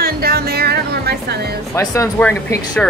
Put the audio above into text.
Down there. I don't know where my son is. My son's wearing a pink shirt.